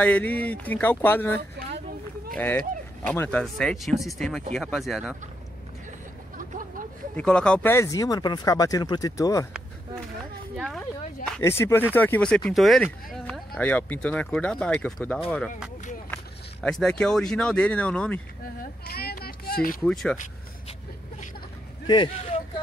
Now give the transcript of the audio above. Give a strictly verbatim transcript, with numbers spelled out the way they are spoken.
Ele trincar o quadro, né? É. Ó, mano, tá certinho o sistema aqui, rapaziada, ó. Tem que colocar o pezinho, mano, pra não ficar batendo o protetor. Uhum. Já arranhou, já. Esse protetor aqui, você pintou ele? Uhum. Aí, ó, pintou na cor da bike, ó, ficou da hora, ó. Esse daqui é o original dele, né, o nome? Uhum. Circuit, ó. Que?